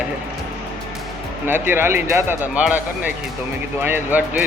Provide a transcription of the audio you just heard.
અને અત્યારે હાલીને જતા હતા, માળા કરી નાખી, તો મેં કીધું અહીંયા જ વાટ જોઈ.